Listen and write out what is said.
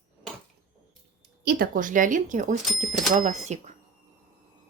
І також для Алінки ось таки придбала сік.